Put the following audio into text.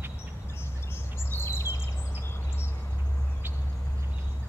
(no speech)